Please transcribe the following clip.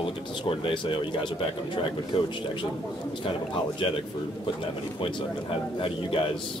Look at the score today, say, oh, you guys are back on track, but Coach actually was kind of apologetic for putting that many points up. And how do you guys